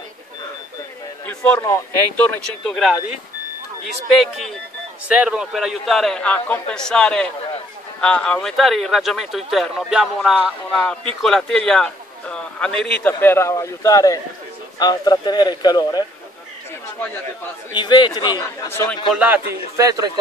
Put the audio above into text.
Il forno è intorno ai 100 gradi, gli specchi servono per aiutare a compensare, a aumentare il irraggiamento interno. Abbiamo una piccola teglia annerita per aiutare a trattenere il calore. I vetri sono incollati, il feltro è incollato.